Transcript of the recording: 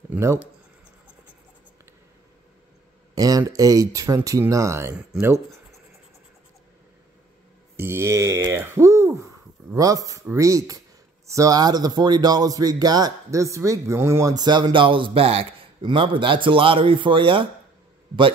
Nope. And a 29. Nope. Yeah. Woo. Rough week. So out of the $40 we got this week, we only won $7 back. Remember, that's a lottery for you. But